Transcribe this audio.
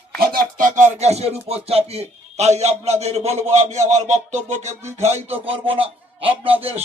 হাজার টাকার গ্যাসের উপর চাপিয়ে। তাই আপনাদের বলবো, আমি আমার বক্তব্যকে দীর্ঘায়িত করব না। আপনাদের।